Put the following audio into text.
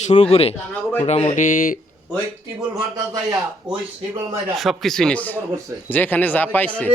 শুরু করে মোটামুটি ওই টিবল ভাতা যাইয়া ওই সিগল মাইরা সব কিছুই নিচ্ছে, যেখানে যা পাইছে।